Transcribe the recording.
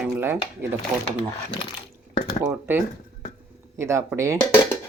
டைமில் இதை போட்டுடணும். போட்டு இதை அப்படியே.